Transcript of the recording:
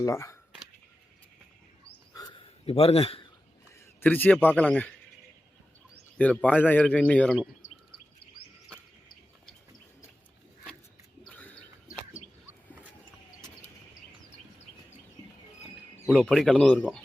இங்கே பாருங்க, திருச்சியே பார்க்கலாங்க. இதில் பாதி தான் ஏறுங்க, இன்னும் ஏறணும். இவ்வளோ படி கடந்து வந்திருக்கோம்.